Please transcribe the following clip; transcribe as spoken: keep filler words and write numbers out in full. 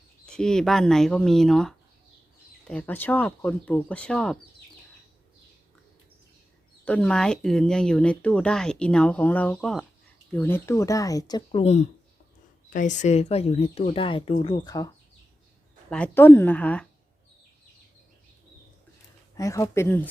ที่บ้านไหนก็มีเนาะ แต่ก็ชอบคนปลูกก็ชอบ ต้นไม้อื่นยังอยู่ในตู้ได้ อีเหนาของเราก็อยู่ในตู้ได้เจ้ากรุง ไกเซยก็อยู่ในตู้ได้ดูลูกเขา หลายต้นนะคะ ให้เขาเป็น